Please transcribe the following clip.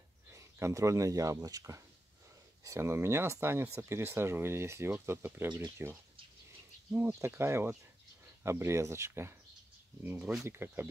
Контрольное яблочко. Если оно у меня останется, пересажу, или если его кто-то приобретет. Ну, вот такая вот обрезочка. Ну, вроде как.